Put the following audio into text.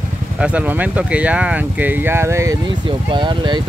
Hasta el momento que ya dé inicio para darle, ahí está.